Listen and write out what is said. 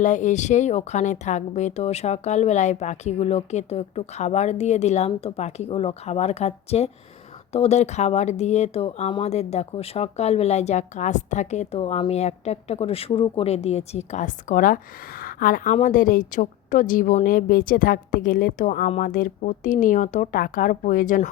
এসেই ওখানে থাকবে। তো সকালবেলায় পাখিগুলোকে তো একটু খাবার দিয়ে দিলাম, তো পাখিগুলো খাবার খাচ্ছে। তো ওদের খাবার দিয়ে তো আমাদের দেখো সকালবেলায় যা কাজ থাকে, তো আমি একটা একটা করে শুরু করে দিয়েছি কাজ করা। আর আমাদের এই ছোট্ট জীবনে বেঁচে থাকতে গেলে তো আমাদের প্রতিনিয়ত টাকার প্রয়োজন।